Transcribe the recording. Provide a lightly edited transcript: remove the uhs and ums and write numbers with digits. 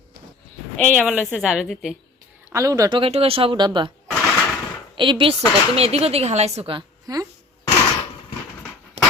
এই আবার লইছে ঝাড়ু দিতে। আলু উঠা টোকাই টোকাই সব উঠাব্বা। এই বেশ কা তুমি এদিক ওদিকে হালাইছো কা? হ্যাঁ।